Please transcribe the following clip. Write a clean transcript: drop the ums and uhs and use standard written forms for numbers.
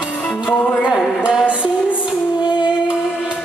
蓦然的心。